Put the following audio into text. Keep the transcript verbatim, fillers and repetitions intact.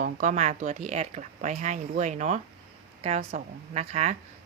ก็มาตัวที่แอดกลับไว้ให้ด้วยเนาะ เก้าสิบสอง นะคะ